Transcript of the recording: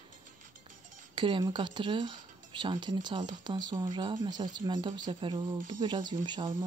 Kremi qatırıq. Şantini çaldıqdan sonra, məsəl üçün məndə bu səfər oldu, biraz yumşalma.